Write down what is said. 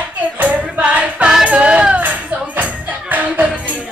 Everybody follow. So get stuck on gonna.